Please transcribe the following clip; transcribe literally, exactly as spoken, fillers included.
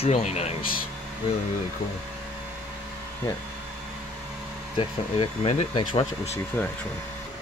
Really nice. Really, really cool. Yeah. Definitely recommend it. Thanks for watching. We'll see you for the next one.